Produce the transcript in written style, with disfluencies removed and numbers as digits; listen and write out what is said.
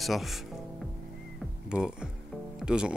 Off, but doesn't.